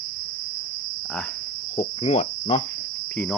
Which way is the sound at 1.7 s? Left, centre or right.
Left.